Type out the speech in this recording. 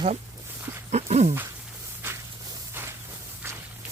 ครับ